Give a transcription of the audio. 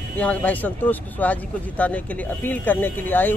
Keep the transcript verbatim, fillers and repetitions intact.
यहाँ भाई संतोष कुशवाहा जी को जिताने के लिए अपील करने के लिए आए।